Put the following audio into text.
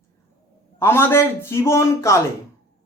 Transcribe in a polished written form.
আমাদের জীবনকালে।